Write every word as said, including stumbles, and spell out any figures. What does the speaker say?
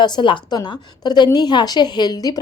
असं लागतं ना, तर त्यांनी ह्या असे हेल्दी.